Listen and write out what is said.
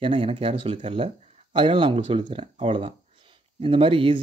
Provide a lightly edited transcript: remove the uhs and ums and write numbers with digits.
ஏன்னா எனக்கு யாரும் சொல்லித்தரல, அதனால் நான் உங்களுக்கு சொல்லித்தரேன், அவ்வளோதான். இந்த மாதிரி ஈஸி.